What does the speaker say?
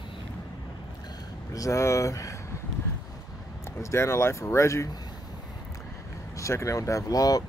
It's Dan the Life of Reggie. Checking out that vlog.